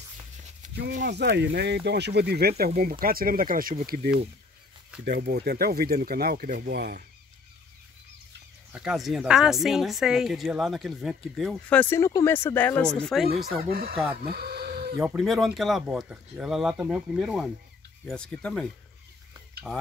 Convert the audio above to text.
Tinha umas aí, né? E deu uma chuva de vento, derrubou um bocado. Você lembra daquela chuva que deu? Que derrubou, tem até um vídeo aí no canal que derrubou a casinha das galinhas, né? Sim, sei. Naquele dia lá, naquele vento que deu. Foi assim no começo delas, não foi? No começo derrubou um bocado, né? E é o primeiro ano que ela bota. Ela lá também é o primeiro ano. E essa aqui também.